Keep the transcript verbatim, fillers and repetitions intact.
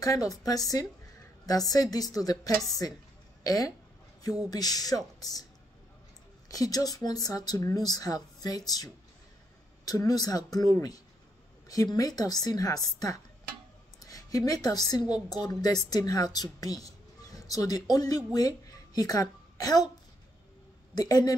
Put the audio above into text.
Kind of person that said this to the person, eh? You will be shocked. He just wants her to lose her virtue, to lose her glory. He may have seen her star. He may have seen what God destined her to be. So the only way he can help the enemy.